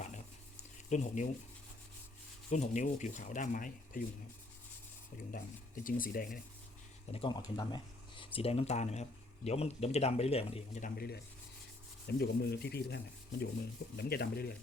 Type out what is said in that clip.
าทนะครับ รุ่น6นิ้ว รุ่น6นิ้วผิวขาวด้ามไม้พยุงครับ พยุงดำจริงๆมันสีแดงนะเนี่ย แต่ในกล้องออกเห็นดำไหมสีแดงน้ำตาลเห็นไหมครับเดี๋ยวมันจะดำไปเรื่อยๆมันเองมันจะดำไปเรื่อยๆเดี๋ยวมันอยู่กับมือพี่ๆทุกท่านนะมันอยู่กับมือปุ๊บเดี๋ยวมันจะดำไปเรื่อยๆ